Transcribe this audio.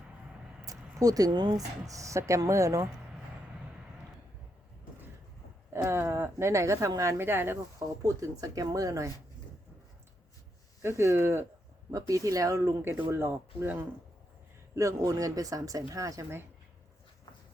พูดถึงสแกมเมอร์เนาะ ไหนๆก็ทำงานไม่ได้แล้วก็ขอพูดถึงสแกมเมอร์หน่อย ก็คือเมื่อปีที่แล้วลุงแกโดนหลอกเรื่องโอนเงินไป350,000ใช่ไหม